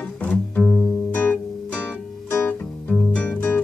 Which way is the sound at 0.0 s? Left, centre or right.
Left.